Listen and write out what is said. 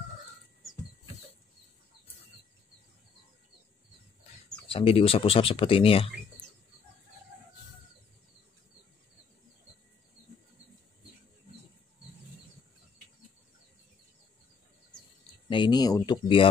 Sambil diusap-usap seperti ini ya. Nah, ini untuk biar